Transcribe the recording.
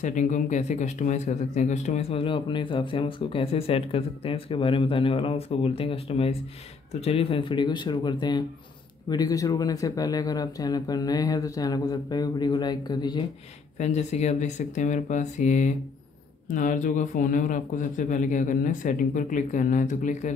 Setting को हम कैसे कस्टमाइज़ कर सकते हैं। कस्टमाइज़ मतलब अपने हिसाब से हम उसको कैसे सेट कर सकते हैं, इसके बारे में बताने वाला हूँ, उसको बोलते हैं कस्टमाइज़। तो चलिए फ्रेंड्स, वीडियो को शुरू करते हैं। वीडियो को शुरू करने से पहले अगर आप चैनल पर नए हैं तो चैनल को सब्सक्राइब, वीडियो को लाइक कर दीजिए। फ्रेंड्स, जैसे कि आप देख सकते हैं मेरे पास ये नार्जो का फ़ोन है और आपको सबसे पहले क्या करना है, सेटिंग पर क्लिक करना है। तो क्लिक कर।